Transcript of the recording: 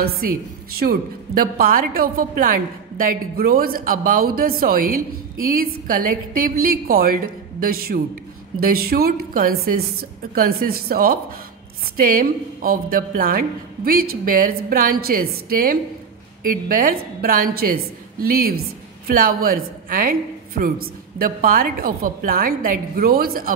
See, shoot. The part of a plant that grows above the soil is collectively called the shoot. The shoot consists of stem of the plant which bears branches. Stem, it bears branches, leaves, flowers and fruits. The part of a plant that grows